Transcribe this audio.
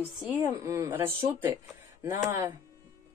Все расчеты на